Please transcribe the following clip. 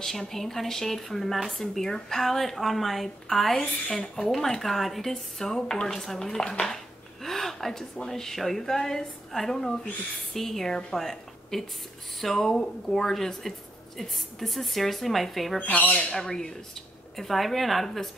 Champagne kind of shade from the Madison Beer palette on my eyes, and oh my god, it is so gorgeous. I just want to show you guys. I don't know if you can see here, but it's so gorgeous. This is seriously my favorite palette I've ever used. If I ran out of this